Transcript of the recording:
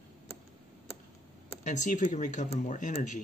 And see if we can recover more energy.